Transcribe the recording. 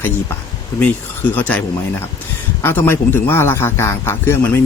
ขยี้ปากคุณไม่คือเข้าใจผมไหมนะครับเอาทำไมผมถึงว่าราคากลางพระเครื่องมันไม่